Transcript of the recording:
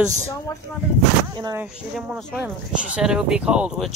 You know, she didn't want to swim because she said it would be cold, which.